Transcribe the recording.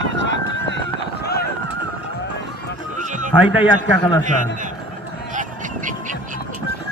Hayda yakka qilasan.